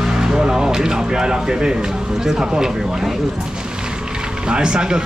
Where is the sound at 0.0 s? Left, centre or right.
Centre.